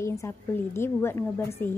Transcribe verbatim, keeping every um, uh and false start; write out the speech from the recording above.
Sapu lidi buat ngebersihin.